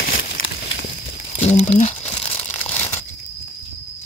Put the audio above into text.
จูมเพิ่นเนาะ